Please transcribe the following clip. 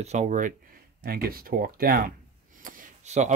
Over it and gets torqued down. So I